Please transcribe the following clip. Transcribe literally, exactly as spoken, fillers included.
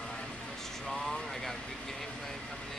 I feel strong. I got a good game plan coming in.